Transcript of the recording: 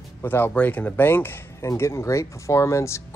without breaking the bank and getting great performance,